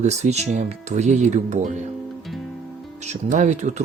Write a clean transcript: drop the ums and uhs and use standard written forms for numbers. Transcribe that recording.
Свідченням Твоєї любові, щоб навіть у